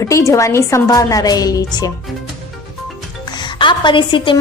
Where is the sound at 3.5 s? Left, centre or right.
Centre.